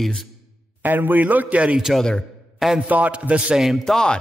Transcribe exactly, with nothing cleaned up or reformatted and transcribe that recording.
And we looked at each other and thought the same thought.